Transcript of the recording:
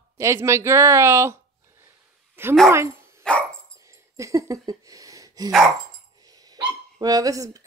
That's my girl. Come on. Well, this is